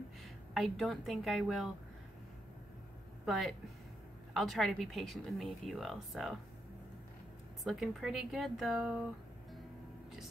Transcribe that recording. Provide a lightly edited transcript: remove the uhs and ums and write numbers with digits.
I don't think I will, but I'll try to be patient with me if you will. So it's looking pretty good though. Just